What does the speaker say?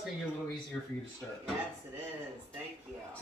It's going to get a little easier for you to stir. Yes, it is. Thank you.